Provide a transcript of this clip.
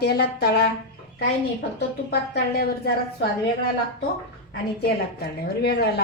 तेलात तळा, काही नाही, फक्त तुपात तळल्यावर जरा स्वाद वेगळा लागतो आणि तेलात तळल्यावर वेगळा लागतो.